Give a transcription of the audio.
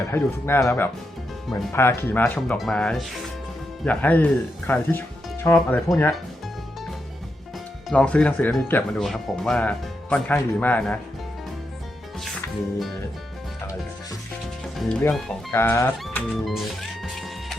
ให้ดูทุกหน้าแล้วแบบเหมือนพาขี่ม้าชมดอกไม้ อยากให้ใครที่ชอบอะไรพวกเนี้ย ลองซื้อหนังสือเล่มนี้เก็บมาดูครับ ผมว่าค่อนข้างดีมากนะ มี อะไร มีเรื่องของการ์ด มี